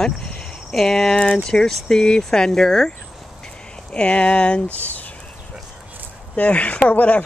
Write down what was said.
And here's the fender, and there, or whatever.